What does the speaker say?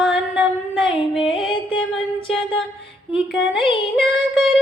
అన్నం నైవేద్యముంచద ఇకనైనా.